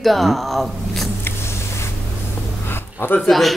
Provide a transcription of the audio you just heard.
Одоо.